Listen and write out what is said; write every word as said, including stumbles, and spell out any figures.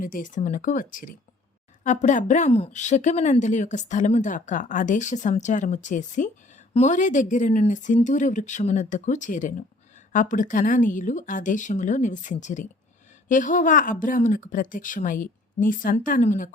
దేశమునకు వచ్చిరి. అప్పుడు అబ్రాము షెకెమునందలి ఒక స్థలము దాకా ఆ దేశ సంచారము చేసి మోరే దగ్గరనున్న సింధూర వృక్షమునొద్దకు చేరెను. అప్పుడు కనానీయులు ఆ దేశములో నివసించిరి. యెహోవా అబ్రామునకు ప్రత్యక్షమై, నీ సంతానమునకు.